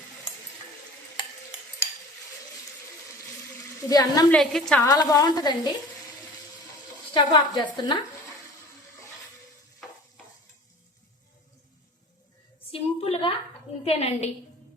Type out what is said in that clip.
ఇది అన్నంలోకి చాలా బాగుంటుందండి. స్టవ్ ఆఫ్ చేస్తున్నా. సింపుల్గా ఇంతేనండి.